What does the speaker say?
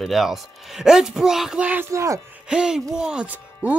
Else. It's Brock Lesnar! He wants